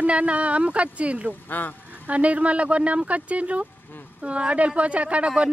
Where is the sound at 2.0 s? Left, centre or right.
Right.